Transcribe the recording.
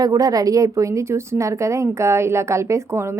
కూడా రెడీ అయిపోయింది. చూస్తున్నారు కదా, ఇంకా ఇలా కలిపేసుకోవడమే.